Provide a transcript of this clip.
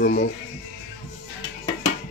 Remote.